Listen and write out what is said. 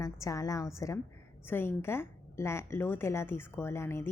నాకు చాలా అవసరం. సో ఇంకా లోతు ఎలా తీసుకోవాలి అనేది.